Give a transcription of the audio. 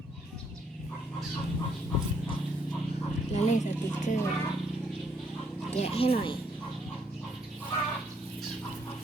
แล้วเลขสติกเกอร์ แกะให้หน่อย